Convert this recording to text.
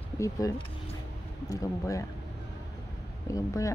이불. 이건 뭐야? 이건 뭐야?